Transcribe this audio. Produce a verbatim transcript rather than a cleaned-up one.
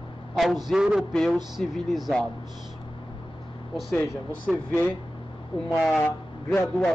aos europeus civilizados. Ou seja, você vê uma graduação.